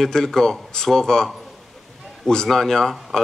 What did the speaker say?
Nie tylko słowa uznania, ale